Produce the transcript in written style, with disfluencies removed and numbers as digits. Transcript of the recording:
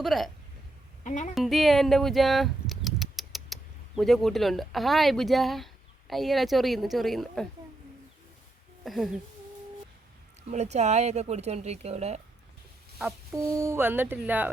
എന്തിയാ എന്റെ ഭുജ? ഭുജ കൂട്ടിലുണ്ട്. ഹായ് ഭുജ. അയ്യടാ, ചൊറിയുന്നു ചൊറിയുന്നു. നമ്മൾ ചായയൊക്കെ കുടിച്ചോണ്ടിരിക്കും അവിടെ. അപ്പൂ വന്നിട്ടില്ല.